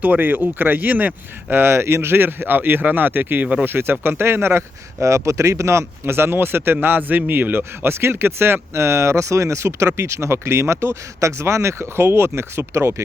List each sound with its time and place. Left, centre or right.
0.0 s speech: right
3.4 s speech: right
3.7 s speech: right
5.0 s speech: right